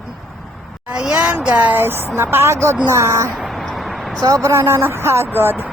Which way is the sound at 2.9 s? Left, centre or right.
Right.